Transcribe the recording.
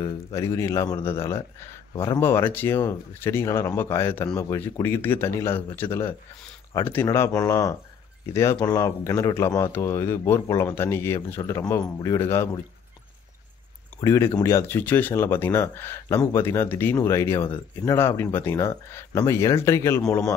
அறிகுறியும் இல்லாமல் இருந்ததால் ரொம்ப வறட்சியும் செடிங்களெல்லாம் ரொம்ப காய தன்மை போயிடுச்சு. குடிக்கிறதுக்கே தண்ணி இல்லாத பட்சத்தில் அடுத்து என்னடா பண்ணலாம், இதையாவது பண்ணலாம், கிணறு வெட்டலாமா, இது போர் போடலாமா தண்ணிக்கு அப்படின்னு சொல்லிட்டு ரொம்ப முடிவெடுக்க முடியாத சுச்சுவேஷனில் பார்த்தீங்கன்னா நமக்கு பார்த்தீங்கன்னா திடீர்னு ஒரு ஐடியா வந்தது. என்னடா அப்படின்னு பார்த்தீங்கன்னா, நம்ம எலக்ட்ரிக்கல் மூலமாக.